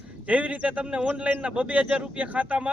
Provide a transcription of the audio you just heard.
જેવી રીતે તમને ઓનલાઈનના 2-2 હજાર રૂપિયા ખાતામાં.